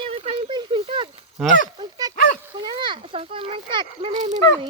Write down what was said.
ไปมันกัด ฮะ มันกัดคนนั้นอ่ะสองคนมันกัดไม่หมุย